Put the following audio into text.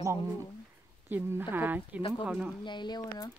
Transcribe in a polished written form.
หม่องกินหากินนำเขาเนาะ ตะขบใหญ่เร็วเนาะ